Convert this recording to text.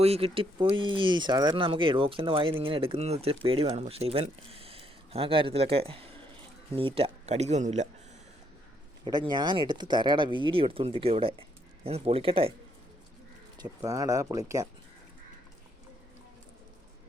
കിട്ടിപ്പോയി. സാധാരണ നമുക്ക് ഡോഗ്സിന്റെ വായിൽ നിന്ന് ഇങ്ങനെ എടുക്കുന്നത് ഇച്ചിരി പേടി വേണം. പക്ഷേ ഇവൻ ആ കാര്യത്തിലൊക്കെ നീറ്റാ, കടിക്കൊന്നുമില്ല. എടാ ഞാൻ എടുത്ത് തരാടാ, വീഡിയോ എടുത്തുകൊണ്ടിരിക്കുക ഇവിടെ. ഞാൻ പൊളിക്കട്ടെ, ചെപ്പാടാ പൊളിക്കാൻ.